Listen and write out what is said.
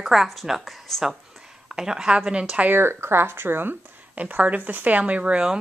Craft nook. So I don't have an entire craft room, and part of the family room.